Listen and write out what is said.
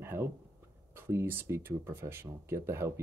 Help, please speak to a professional. Get the help.